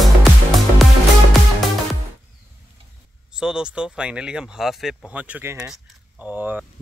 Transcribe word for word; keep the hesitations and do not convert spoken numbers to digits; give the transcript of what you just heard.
सो, दोस्तों फाइनली हम half way पहुंच चुके हैं और।